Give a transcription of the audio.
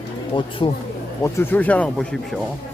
고추 줄시하는 거 보십시오.